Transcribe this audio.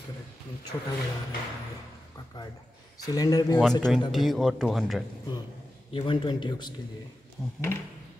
छोटा बड़ा आ रहा है आपका कार्ड। सिलेंडर भी 120 और 200। ये 120 हुक्स के लिए।